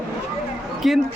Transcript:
কিন্তু।